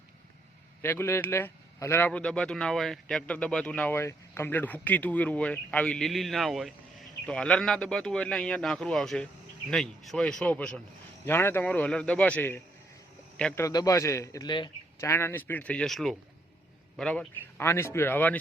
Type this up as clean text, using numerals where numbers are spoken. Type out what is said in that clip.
Regular એટલે હલર આપણું દબાતું ના હોય, ટ્રેક્ટર દબાતું ના હોય, કમ્પ્લીટ હુકી તુવેરું હોય, આવી લીલી ના હોય, તો હલર ના દબાતું હોય એટલે અહીંયા ડાંખરું આવશે નહીં, 100%. જાણે તમારું હલર દબાશે, ટ્રેક્ટર દબાશે એટલે ચાઇનાની સ્પીડ થઈ જાય સ્લો, બરાબર? આની સ્પીડ, હવાની.